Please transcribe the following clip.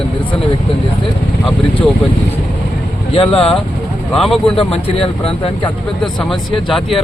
నిరసన వ్యక్తం చేస్తే ఆ బ్రిడ్జ్ ఓపెన్ చేసింది. ఇలా రామగుండం మంచిర్యాల ప్రాంతానికి అతిపెద్ద సమస్య జాతీయ.